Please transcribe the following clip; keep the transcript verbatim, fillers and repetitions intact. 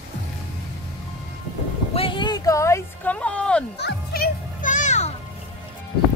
We're here, guys. Come on. Not too fast.